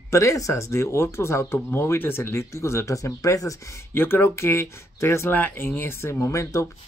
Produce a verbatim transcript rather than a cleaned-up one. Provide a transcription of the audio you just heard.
Empresas, de otros automóviles eléctricos de otras empresas. Yo creo que Tesla en este momento